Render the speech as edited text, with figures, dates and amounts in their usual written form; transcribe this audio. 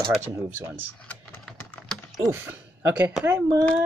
Hearts and Hooves ones. Oof. Okay. Hi, Mom.